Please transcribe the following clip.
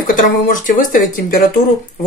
В котором вы можете выставить температуру.